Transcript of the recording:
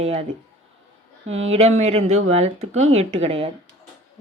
கிடையாது. இடமிருந்து வலத்துக்கும் 8 கிடையாது.